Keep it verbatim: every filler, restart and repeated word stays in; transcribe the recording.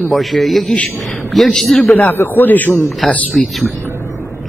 باشه، یکیش یه چیزی رو به نفع خودشون تثبیت می‌کنه.